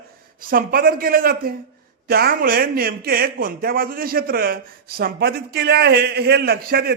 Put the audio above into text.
संपादन केले जाते. त्यामुळे नेमके कोणत्या बाजूचे क्षेत्र संपादित केले आहे हे लक्षात येते.